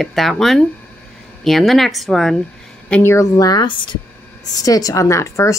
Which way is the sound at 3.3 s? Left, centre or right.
Left.